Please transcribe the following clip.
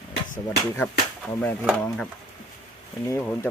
สวัสดีครับพ่อแม่พี่น้องครับ วันนี้ผมจะ